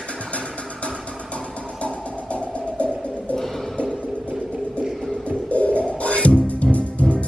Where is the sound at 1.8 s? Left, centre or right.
Left.